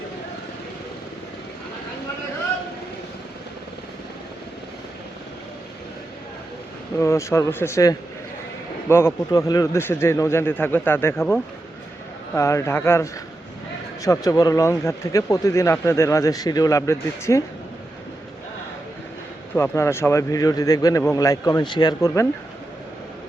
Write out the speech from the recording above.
তো সর্বশেষে বগা পটুয়াখালীর উদ্দেশ্যে যে নৌযানটি থাকবে তা দেখাবো। আর ঢাকার সবচেয়ে বড় লঞ্চ ঘাট থেকে প্রতিদিন আপনাদের মাঝে শিডিউল আপডেট দিচ্ছি। তো আপনারা সবাই ভিডিওটি দেখবেন এবং like comment share করবেন।